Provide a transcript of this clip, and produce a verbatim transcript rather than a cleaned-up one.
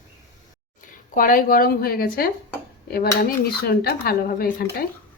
কড়াই গরম হয়ে গেছে, এবার আমি মিশ্রণটা ভালোভাবে এখানটায়।